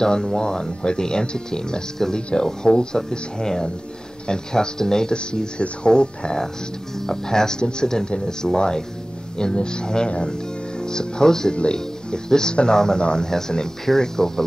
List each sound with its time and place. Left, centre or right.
0.0 s speech: centre